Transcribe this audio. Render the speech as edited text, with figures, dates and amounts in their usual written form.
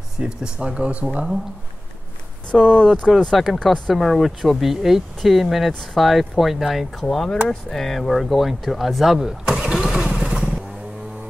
See if this all goes well. So let's go to the second customer, which will be 18 minutes, 5.9 kilometers, and we're going to Azabu.